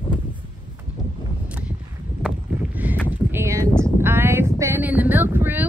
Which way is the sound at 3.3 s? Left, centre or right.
Centre.